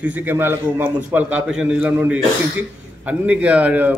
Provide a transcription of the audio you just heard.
CC కెమెరాలకు మా municipal corporation నిధుల నుండి వెచ్చించి అన్ని.